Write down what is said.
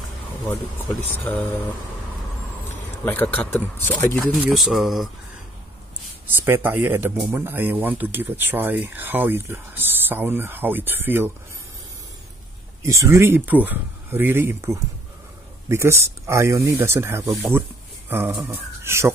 What do you call this? Like a curtain. So I didn't use a spare tire at the moment. I want to give a try how it sound, how it feel. It's really improved, really improved, because Ioniq doesn't have a good shock.